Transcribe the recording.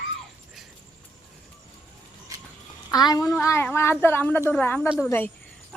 আয় মনু আয়, আমার হাত ধর, আমরা দৌড়াই, আমরা দৌড়াই।